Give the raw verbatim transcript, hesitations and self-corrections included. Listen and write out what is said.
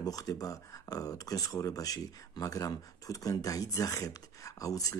მოხდება თქვენ ცხოვრებაში, მაგრამ თუ თქვენ დაიძახებთ, აუცილებლად.